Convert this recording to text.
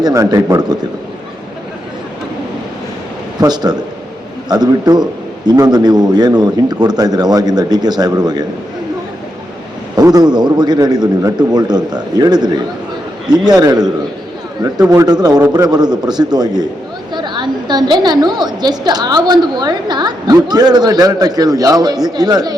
ನಾನು ಟೈಟ್ ಮಾಡ್ಕೋತೀನಿ ಫಸ್ಟ್. ಅದು ಬಿಟ್ಟು ಇನ್ನೊಂದು, ನೀವು ಏನು ಹಿಂಟ್ ಕೊಡ್ತಾ ಇದ್ದೀರಿ ಅವಾಗಿಂದ ಡಿಕೆ ಸಾಹೇಬ್ರ ಬಗ್ಗೆ. ಹೌದೌದು, ಅವ್ರ ಬಗ್ಗೆ ಹೇಳಿದ್ದು ನೀವು ನಟ್ಟು ಬೋಲ್ಟು ಅಂತ ಹೇಳಿದ್ರಿ. ಇನ್ಯಾರು ಹೇಳಿದ್ರು? ನಟ್ಟು ಬೋಲ್ಟ್ ಅಂದ್ರೆ ಅವರೊಬ್ಬರೇ ಬರೋದು ಪ್ರಸಿದ್ಧವಾಗಿ. ಸರ್, ಅಂತಂದ್ರೆ ನಾನು ಜಸ್ಟ್ ಆ ಒಂದು ವರ್ಡ್ನ ನೀವು ಕೇಳಿದ್ರೆ ಡೈರೆಕ್ಟಾಗಿ ಕೇಳು. ಯಾವ ಇಲ್ಲ.